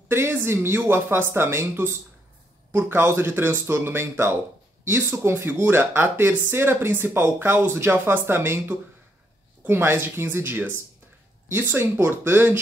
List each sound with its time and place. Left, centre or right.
0.1 s speech: right